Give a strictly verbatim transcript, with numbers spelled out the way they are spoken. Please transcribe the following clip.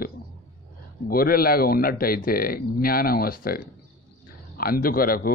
గొర్రెలాగా ఉన్నట్టయితే జ్ఞానం వస్తుంది. అందుకొరకు.